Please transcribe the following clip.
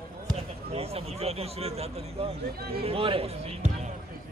Nisam htio niš reći, zato nisi. More.